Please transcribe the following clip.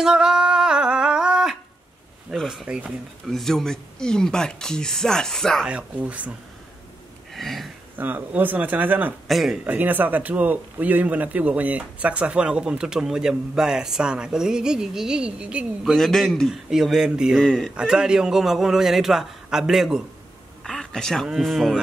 Ndio sitaki kuimba. Mzee umeimba kisasa. Haya kuhusu. Wewe unachana chana? Lakini sasa wakati huo hiyo wimbo inapigwa kwenye saxophone, akopo mtoto mmoja mbaya sana. Kwenye bendi. Hiyo bendi hiyo. Hatari hiyo ngoma, kwa mmoja anaitwa Ablego. Ah, kashakufa.